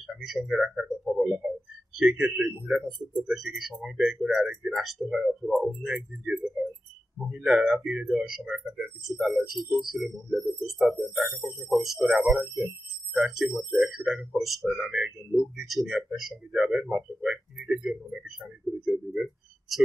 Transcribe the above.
স্বামীর সঙ্গে রাখার কথা বলা হয়। সেই ক্ষেত্রে মহিলা পাসপোর্ট প্রত্যাশীকে সময় ব্যয় করে আরেকদিন আসতে হয় অথবা অন্য একদিন যেতে হয়। মহিলারা ফিরে যাওয়ার সময় এখানকার কিছু দালাল সুকৌশলে মহিলাদের প্রস্তাব দেন, টাকা পয়সা খরচ করে আবার আসবেন, তার চেয়ে মাত্র 100 টাকা খরচ করেন, আমি একজন লোক দিচ্ছি, উনি আপনার সঙ্গে যাবেন, মাত্র কয়েক মিনিটের জন্য ওনাকে স্বামীর পরিচয় দেবেন।